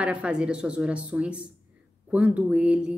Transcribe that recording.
Para fazer as suas orações quando ele